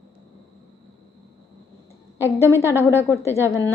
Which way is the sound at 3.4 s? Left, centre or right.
Centre.